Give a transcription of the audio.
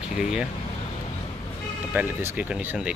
रखी गई है। तो पहले तो इसकी कंडीशन देख।